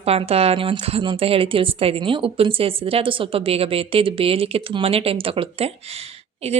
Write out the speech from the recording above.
ಅಂತ ನೀವು ಅನ್ಕೋದು ಅಂತ ಹೇಳಿ ತಿಳಿಸ್ತಾ ಇದ್ದೀನಿ. ಉಪ್ಪನ್ನು ಸೇರಿಸಿದ್ರೆ ಅದು ಸ್ವಲ್ಪ ಬೇಗ ಬೇಯುತ್ತೆ. ಇದು ಬೇಯಲಿಕ್ಕೆ ತುಂಬಾ ಟೈಮ್ ತಗೊಳುತ್ತೆ. ಇದು.